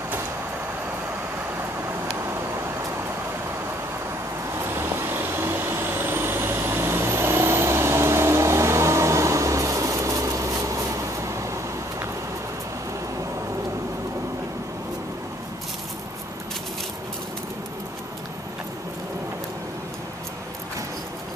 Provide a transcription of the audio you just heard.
(no speech)